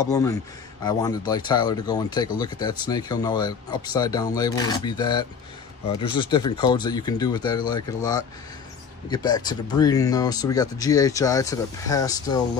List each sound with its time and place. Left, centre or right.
0.0 s speech: centre